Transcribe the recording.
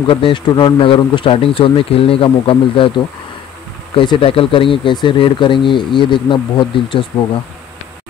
करते हैं इस टूर्नामेंट में। अगर उनको स्टार्टिंग जोन में खेलने का मौका मिलता है तो कैसे टैकल करेंगे, कैसे रेड करेंगे, ये देखना बहुत दिलचस्प होगा।